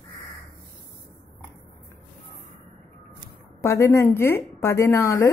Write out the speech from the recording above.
15 14.